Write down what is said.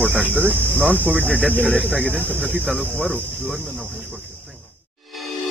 ಆಗ್ತದೆ. Non Covid ಡೆತ್ಗಳು ಎಷ್ಟಾಗಿದೆ ಅಂತ ಪ್ರತಿ ತಾಲೂಕುವಾರು ವಿವರಣೆ ನಾವು ಹಂಚಿಕೊಳ್ತೇವೆ.